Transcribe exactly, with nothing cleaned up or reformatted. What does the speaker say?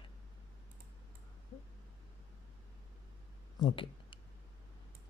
Okay.